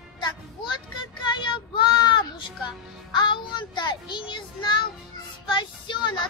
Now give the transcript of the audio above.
Так вот какая бабушка, а он-то и не знал, спасен.